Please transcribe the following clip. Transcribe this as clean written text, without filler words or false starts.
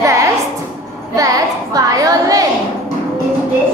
Vest, vet, violin. Is this